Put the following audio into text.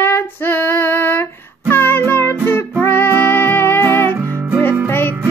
Answer. I learned to pray with faith.